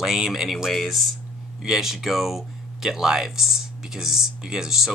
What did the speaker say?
Lame anyways. You guys should go get lives because you guys are so